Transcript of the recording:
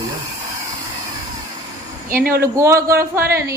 એને ઓલું ગોળ ગોળ ફરે ને.